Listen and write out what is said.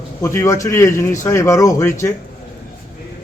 প্রতি বছরই এই জিনিস হয়, এবারও হয়েছে।